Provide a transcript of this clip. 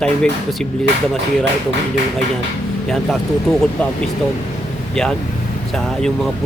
Tayo may posibilidad na masira itong inyong ganyan. Yan, tapos tutukod pa ang piston. Yan, sa inyong mga.